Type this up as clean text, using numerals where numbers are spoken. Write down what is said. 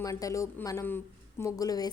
మంటలు మనం ముగ్గులు.